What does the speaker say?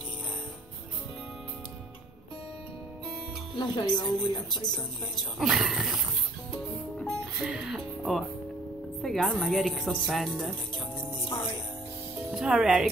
Là ci arrivavo pure a fare il caffè. Oh, stai calma che Eric si offende. Sorry. Sorry, Eric.